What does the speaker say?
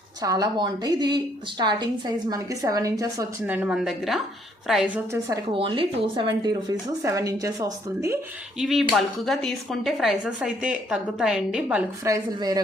చాలా బాగుంటాయి. ఇది స్టార్టింగ్ సైజ్ మనకి 7 ఇంచెస్ వచ్చిందండి మన దగ్గర. ప్రైస్ వచ్చేసరికి only 270 rupees, 7 inches వస్తుంది. ఇవి బల్క్గా తీసుకుంటే ప్రైసెస్ అయితే తగ్గుతాయండి. బల్క్ ప్రైజులు వేరే.